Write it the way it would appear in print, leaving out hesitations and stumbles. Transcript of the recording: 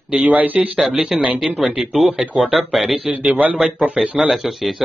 The UIC, established in 1922, headquartered Paris, is the worldwide professional association.